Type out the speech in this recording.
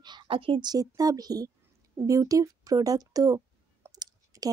आखिर जितना भी ब्यूटी प्रोडक्ट तो।